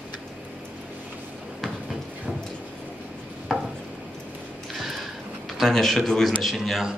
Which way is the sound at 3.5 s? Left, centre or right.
Centre.